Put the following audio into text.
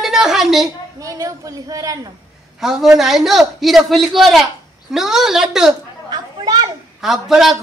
హన్ని? నేను పులిహోర అన్నం. అవ్వో నాయనో, ఈడ పులిహోర, నువ్వు లడ్డు. అప్పుడాలు. అబ్బరా.